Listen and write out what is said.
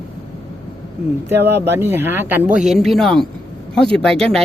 แต่ว่าบัดนี้หากันบ่เห็นพี่น้องเฮาสิไปจังได